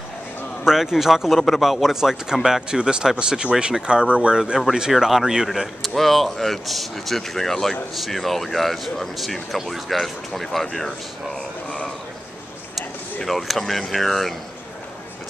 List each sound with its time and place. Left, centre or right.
0.7 s speech: centre
13.2 s speech: centre